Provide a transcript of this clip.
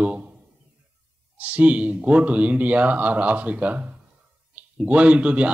See, go to India or Africa, go into the